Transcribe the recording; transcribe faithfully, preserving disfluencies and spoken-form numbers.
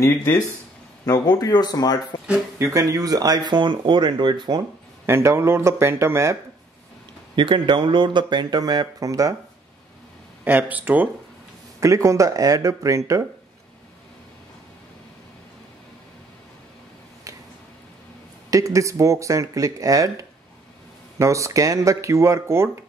Need this. Now go to your smartphone. You can use iPhone or Android phone and download the Pantum app. You can download the Pantum app from the App Store. Click on the Add a Printer. Tick this box and click Add. Now scan the Q R code.